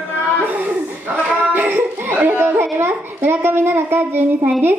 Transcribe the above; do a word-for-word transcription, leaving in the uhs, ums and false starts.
ありがとうございます。村上菜々香じゅうにさいです。